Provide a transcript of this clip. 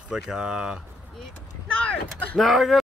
The car. Yeah. No! No, get